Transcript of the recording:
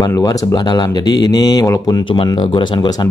Ban luar sebelah dalam. Jadi ini walaupun cuman goresan-goresan.